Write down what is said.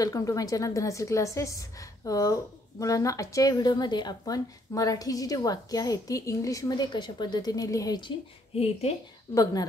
Welcome to my channel Dhanashree Classes. मुलांना, आजच्या या व्हिडिओमध्ये आपण मराठी जी वाक्य आहे ती इंग्लिशमध्ये कशा पद्धतीने लिहायची हे इथे बघणार.